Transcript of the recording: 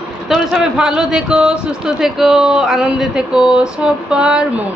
তোমরা সবাই ভালো থেকো, সুস্থ থেকো, আনন্দে থেকো, সবার মঙ্গল।